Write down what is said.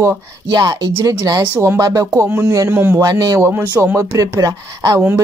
Yɛ a ɛgyinagyina sɛ wɔn ba bɛkɔ wɔn nuanom mmoa ne wɔn nso wɔn apirapira a wɔn.